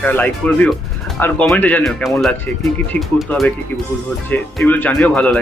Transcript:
Like করে দিও, আর কমেন্টে জানিও কেমন লাগছে, কী কী ঠিক করতে হবে, কী কী ভুল হচ্ছে, এগুলো জানিও ভালো লাগে।